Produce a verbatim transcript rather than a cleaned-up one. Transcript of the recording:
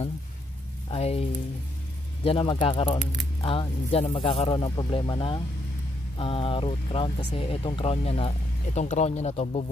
Ay diyan na magkakaroon ah, diyan na magkakaroon ng problema ng uh, root crown, kasi itong crown niya na itong crown niya na to.